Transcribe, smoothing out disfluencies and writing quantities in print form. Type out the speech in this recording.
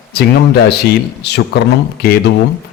ചിങ്ങം രാശിയിൽ ശുക്രനും കേതുവും.